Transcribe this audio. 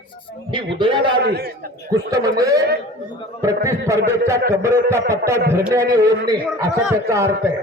ही उदयाला आली. कुस्त म्हणजे प्रतिस्पर्धेच्या कमरेचा पट्टा धरणे आणि ओढणे असा त्याचा अर्थ आहे.